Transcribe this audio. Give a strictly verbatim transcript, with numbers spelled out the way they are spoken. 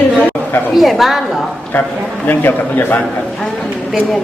ครับผม ผู้ใหญ่บ้านเหรอ ครับเรื่องเกี่ยวกับผู้ใหญ่บ้านครับ อ่าเป็นยัง